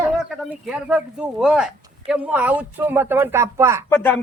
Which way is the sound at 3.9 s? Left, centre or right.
Centre.